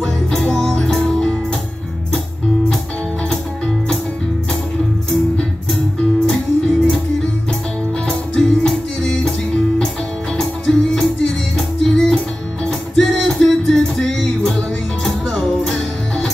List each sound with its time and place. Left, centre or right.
0.0 s music: centre
3.3 s music: centre
6.2 s music: centre
8.1 s music: centre
10.3 s music: centre
15.6 s music: centre